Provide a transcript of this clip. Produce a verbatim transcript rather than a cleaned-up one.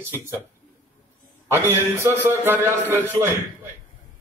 शिक्षक आणि यांचं सहकार्य असल्याशिवाय.